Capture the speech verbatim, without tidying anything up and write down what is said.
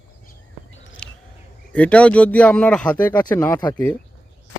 এটাও যদি আপনার হাতের কাছে না থাকে।